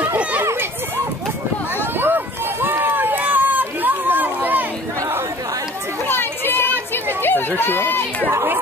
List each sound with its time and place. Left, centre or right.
2.0 s run: right
6.0 s a sound: left
7.2 s chatter: left